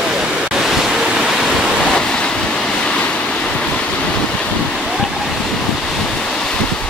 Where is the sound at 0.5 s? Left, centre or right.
Centre.